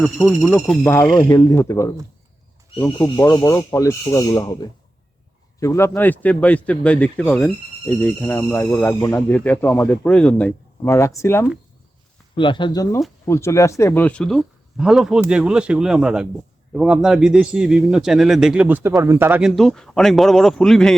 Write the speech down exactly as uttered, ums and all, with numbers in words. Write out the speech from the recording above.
ফুলগুলো খুব ভালো হেলদি হতে পারবে এবং খুব বড় বড় ফলের থোকাগুলো হবে। সেগুলো আপনারা step by step by দেখতে পাবেন। এই যে এখানে আমরা এগুলো রাখবো না, যেহেতু এত আমাদের প্রয়োজন নাই, আমরা রাখছিলাম ফুল আসার জন্য, ফুল চলে আসছে। এগুলো শুধু ভালো ফুল যেগুলো সেগুলো আমরা রাখবো। এবং আপনারা বিদেশি বিভিন্ন চ্যানেলে দেখলে বুঝতে পারবেন তারা কিন্তু অনেক বড় বড় ফুলই ভেঙে।